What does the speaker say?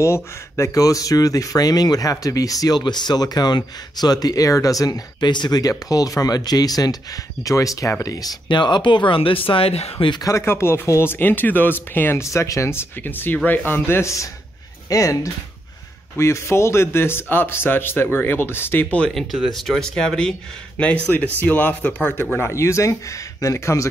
Hole that goes through the framing would have to be sealed with silicone so that the air doesn't basically get pulled from adjacent joist cavities. Now up over on this side, we've cut a couple of holes into those panned sections. You can see right on this end, we have folded this up such that we're able to staple it into this joist cavity nicely to seal off the part that we're not using. And then it comes